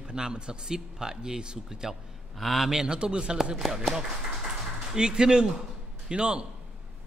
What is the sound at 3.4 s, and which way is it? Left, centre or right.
Speech, centre.